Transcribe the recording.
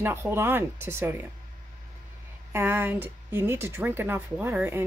Not hold on to sodium. And you need to drink enough water.